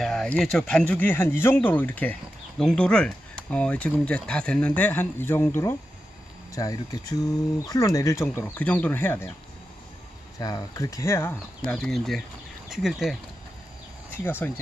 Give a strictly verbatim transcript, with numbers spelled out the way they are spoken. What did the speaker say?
자, 이게 저 반죽이 한 이 정도로 이렇게 농도를 어 지금 이제 다 됐는데 한 이 정도로, 자, 이렇게 쭉 흘러내릴 정도로 그 정도는 해야 돼요. 자, 그렇게 해야 나중에 이제 튀길 때 튀겨서 이제.